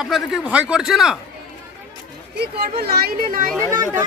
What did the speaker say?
আপনাদেরকে ভয় করছে না? কি করবো, লাইনে লাইনে না।